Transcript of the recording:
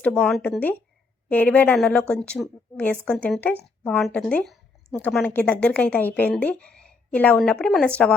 బాగుంటుంది. వేడివేడి అన్నంలో కొంచెం వేసుకొని తింటే బాగుంటుంది. ఇంకా మనకి దగ్గరికి అయితే అయిపోయింది. ఇలా ఉన్నప్పుడు మనం స్టవ్.